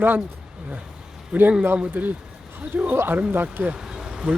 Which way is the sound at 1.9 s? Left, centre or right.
Right.